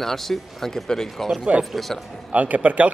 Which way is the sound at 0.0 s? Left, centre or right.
Centre.